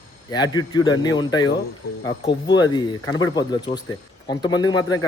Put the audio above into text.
Attitude అన్నీ ఉంటాయో ఆ కొవ్వు అది కనబడిపోద్ది చూస్తే. కొంతమందికి మాత్రమే.